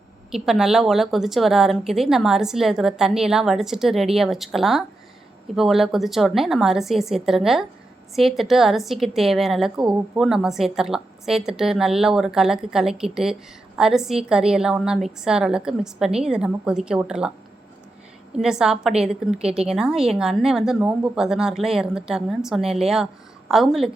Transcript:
இப்போ நல்லா ஒலை கொதித்து வர ஆரம்பிக்குது. நம்ம அரிசியில் இருக்கிற தண்ணியெல்லாம் வடிச்சிட்டு ரெடியாக வச்சுக்கலாம். இப்போ ஒலை கொதித்த உடனே நம்ம அரிசியை சேர்த்துருங்க. சேர்த்துட்டு அரிசிக்கு தேவையான அளவுக்கு உப்பும் நம்ம சேர்த்துடலாம். சேர்த்துட்டு நல்லா ஒரு கலக்கு கலக்கிட்டு அரிசி கறி எல்லாம் ஒன்றா மிக்ஸ் ஆகிற அளவுக்கு மிக்ஸ் பண்ணி இதை நம்ம கொதிக்க விட்டுறலாம். இந்த சாப்பாடு எதுக்குன்னு கேட்டிங்கன்னா, எங்கள் அண்ணன் வந்து நோன்பு 16 இறந்துட்டாங்கன்னு சொன்னேன் இல்லையா, அவங்களுக்கு.